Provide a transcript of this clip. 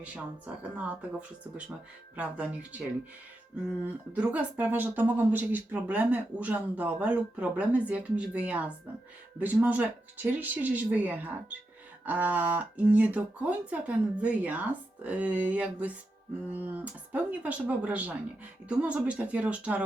Miesiącach, no a tego wszyscy byśmy, prawda, nie chcieli. Druga sprawa, że to mogą być jakieś problemy urzędowe lub problemy z jakimś wyjazdem. Być może chcieliście gdzieś wyjechać i nie do końca ten wyjazd jakby spełni Wasze wyobrażenie. I tu może być takie rozczarowanie.